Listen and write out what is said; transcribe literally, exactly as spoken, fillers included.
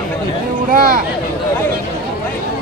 उडा.